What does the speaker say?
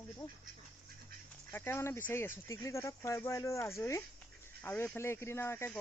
তাকে মানে বিচাৰি আছোঁ। টিকলিকহঁতক খুৱাই বোৱাই লৈ আজৰি। আৰু এইফালে এইকেইদিন আৰু একে।